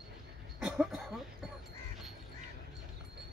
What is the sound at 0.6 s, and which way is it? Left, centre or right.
Cough, centre.